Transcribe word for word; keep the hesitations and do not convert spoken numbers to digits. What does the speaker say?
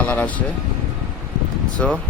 Colour আসে। So.